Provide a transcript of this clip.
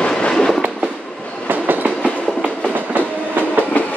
(no speech)